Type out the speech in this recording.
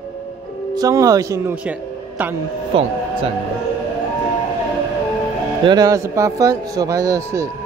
综合性路线丹凤站。6点28分，所拍的是。